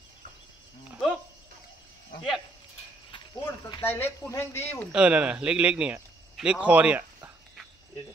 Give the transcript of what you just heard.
ลุก เรียก พูนไดเล็กพูนแห้งดีพูน เออ นั่นน่ะ เล็กๆ เนี่ย เล็กคอเนี่ย